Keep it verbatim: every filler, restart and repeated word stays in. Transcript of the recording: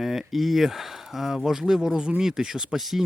І важливо розуміти, що спасіння